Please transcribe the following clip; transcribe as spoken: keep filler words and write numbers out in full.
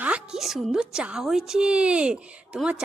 আহ, কি সুন্দর চা হয়েছে তোমার।